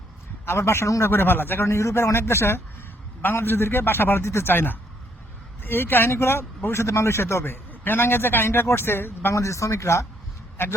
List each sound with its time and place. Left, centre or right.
0.4 s a man's voice: left
1.1 s speech: left
1.6 s a man's voice: left
3.2 s speech: left
6.8 s a man's voice: left
7.7 s a man's voice: left
9.3 s speech: left